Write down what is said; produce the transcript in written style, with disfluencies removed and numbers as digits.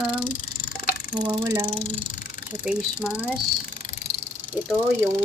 Mawawala. So, face mask. Ito yung